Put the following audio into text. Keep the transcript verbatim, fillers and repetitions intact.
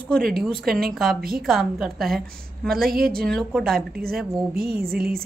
को रिड्यूस करने का भी काम करता है। मतलब ये जिन लोग को डायबिटीज़ है वो भी इजीली।